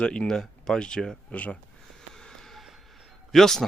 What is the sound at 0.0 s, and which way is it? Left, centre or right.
Speech, left.